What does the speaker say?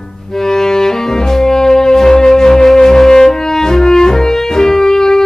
(no speech)